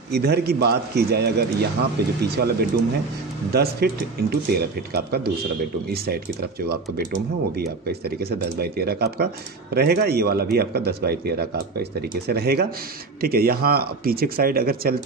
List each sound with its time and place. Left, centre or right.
0.1 s a man's voice: right